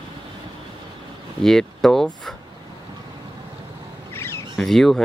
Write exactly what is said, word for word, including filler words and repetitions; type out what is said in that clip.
ये top view है।